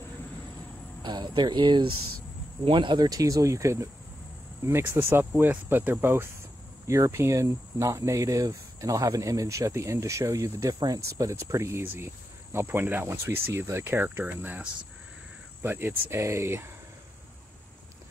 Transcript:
There is one other teasel you could mix this up with, but they're both European, not native, and I'll have an image at the end to show you the difference, but it's pretty easy. I'll point it out once we see the character in this. But it's a